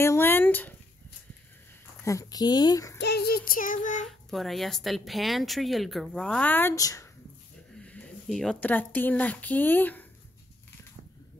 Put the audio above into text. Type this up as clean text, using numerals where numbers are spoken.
Island. Aquí. Por allá está el pantry y el garage. Y otra tina aquí.